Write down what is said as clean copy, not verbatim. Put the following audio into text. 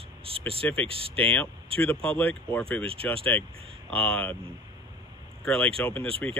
Specific stamp to the public or if it was just at Great Lakes Open this weekend.